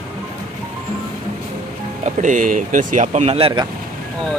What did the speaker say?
அப்படி கிறிஸ்டி அப்பம் நல்லா இருக்கா? ஓ.